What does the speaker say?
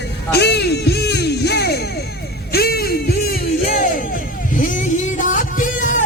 EDA EDA.